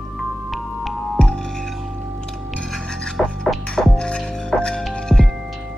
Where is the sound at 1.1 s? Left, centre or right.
Centre.